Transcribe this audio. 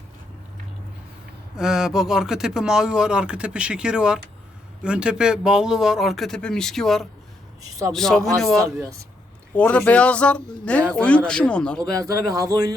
Bak arka tepe mavi var, arka tepe şekeri var. Ön tepe ballı var, arka tepe miski var. Şu sabuni, Sabuni var. Abi biraz. Orada beyazlar ne? Oyun kuşu Beyazlar var abi. mu onlar? O beyazlar abi hava oyunu.